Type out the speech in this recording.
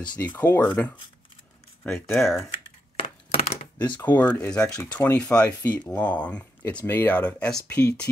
It's the cord right there. This cord is actually 25 feet long. It's made out of SPT.